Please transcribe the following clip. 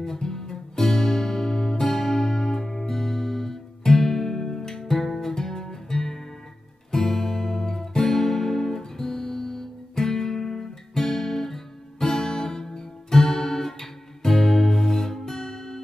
(no speech)